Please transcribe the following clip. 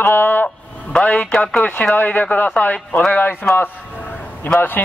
を売却しないでください。お願いします。今。